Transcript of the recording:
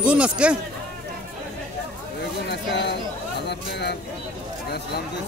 বেগুন আজকে? বেগুন আজকে 1000 টাকা বেচলাম।